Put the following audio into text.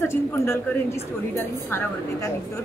सचिन कुंडलकर यांची story telling फार आवडते. त्या.